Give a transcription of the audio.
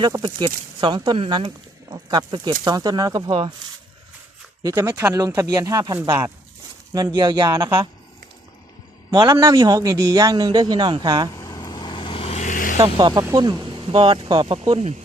แล้วก็ไปเก็บสองต้นนั้น กลับไปเก็บสองต้นนั้นก็พอ หรือจะไม่ทันลงทะเบียน5,000 บาท เงินเยียวยานะคะ หมอลำน้ำวีหกนี่ดีอย่างหนึ่งเด้อพี่น้องค่ะ ต้องขอบพระคุณบอดขอบพระคุณ